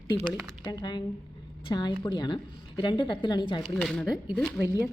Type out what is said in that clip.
അടിപൊളി ചായപ്പൊടിയാണ്. രണ്ട് തരത്തിലാണ് ഈ ചായപ്പൊടി വരുന്നത്. ഇത് വലിയ